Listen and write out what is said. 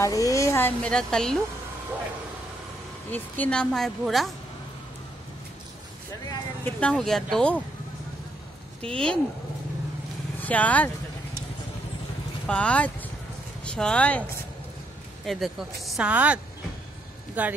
अरे है मेरा कल्लू, इसकी नाम है भूरा। कितना हो गया? 2 3 4 5 6, ये देखो 7 गाड़ी।